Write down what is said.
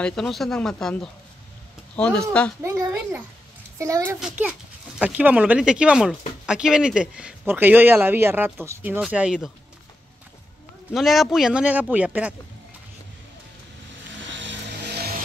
Ahorita no se andan matando. ¿Dónde está? Venga a verla. Se la voy a fresquear. Aquí vámonos, venite, aquí vámonos. Aquí venite. Porque yo ya la vi a ratos y no se ha ido. No le haga puya, no le haga puya, espérate.